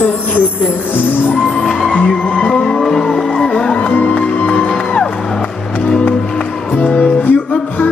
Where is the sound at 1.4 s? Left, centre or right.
Left.